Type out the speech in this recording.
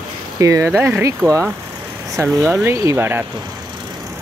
Y de verdad es rico, ¿ah? Saludable y barato.